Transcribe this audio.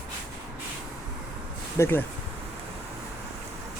Bekle.